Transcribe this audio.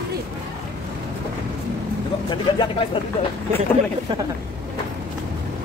Ganti-ganti kelas berarti.